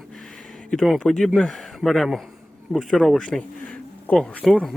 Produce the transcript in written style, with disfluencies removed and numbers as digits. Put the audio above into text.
і тому подібне. Беремо буксировочний кого шнур.